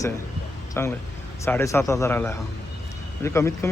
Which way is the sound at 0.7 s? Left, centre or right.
Centre.